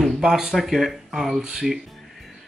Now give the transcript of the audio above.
Basta che alzi.